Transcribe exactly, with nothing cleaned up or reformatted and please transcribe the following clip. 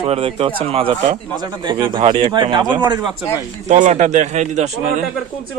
দেখতে পাচ্ছেন মাজাটা খুবই ভারী একটা মাজা। ডাবল বডির বাচ্চা ভাই। তলাটা দেখাই দি দর্শক ভাইদের। একবার কুঞ্চি।